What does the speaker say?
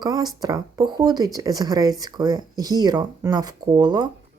Кастра походить з грецької «гіро» – навколо.